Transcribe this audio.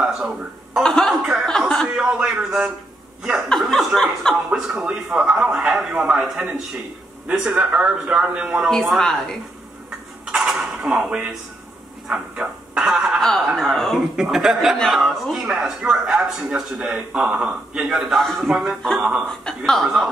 Class over. Oh, okay. I'll see y'all later then. Yeah, really strange. Wiz Khalifa, I don't have you on my attendance sheet. This isn't Herbs Gardening 101. He's high. Come on, Wiz. Time to go. Oh, no. Okay. No. Ski Mask, you were absent yesterday. Uh-huh. Yeah, you had a doctor's appointment? Uh-huh. You get the results?